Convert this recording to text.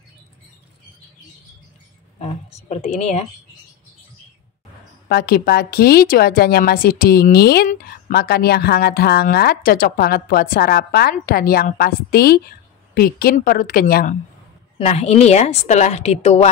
Nah, seperti ini ya. Pagi-pagi cuacanya masih dingin, makan yang hangat-hangat cocok banget buat sarapan dan yang pasti bikin perut kenyang. Nah, ini ya, setelah dituang.